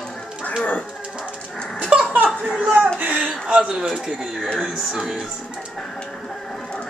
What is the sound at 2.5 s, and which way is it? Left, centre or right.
Speech, right.